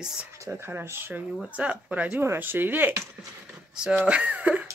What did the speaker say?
To kind of show you what's up, what I do on a shitty day. So.